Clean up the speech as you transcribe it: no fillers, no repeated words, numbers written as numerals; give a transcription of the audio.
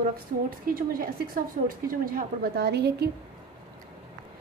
Of swords की जो मुझे, six of swords की जो मुझे यहाँ पर बता रही है कि।